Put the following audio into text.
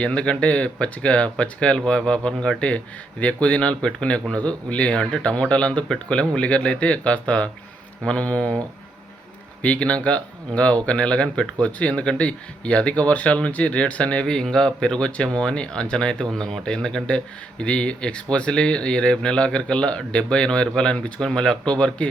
ఎందుకంటే పచ్చికాయల వ్యాపారం కాబట్టి ఇది ఎక్కువ దినాలు పెట్టుకునేకుండదు. ఉల్లి అంటే టమోటాలు అంతా పెట్టుకోలేము. ఉల్లిగడ్డలు అయితే కాస్త మనము పీకినాక ఇంకా ఒక నెల కానీ పెట్టుకోవచ్చు. ఎందుకంటే ఈ అధిక వర్షాల నుంచి రేట్స్ అనేవి ఇంకా పెరగొచ్చేమో అని అంచనా అయితే ఉందన్నమాట. ఎందుకంటే ఇది ఎక్స్పెషలీ ఈ రేపు నెలాఖరికల్లా 70-80 రూపాయలు అనిపించుకొని మళ్ళీ అక్టోబర్కి.